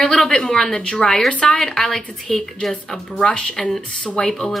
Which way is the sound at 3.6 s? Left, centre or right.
Centre.